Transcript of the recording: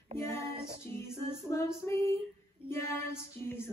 Yes, Jesus loves me. Yes, Jesus.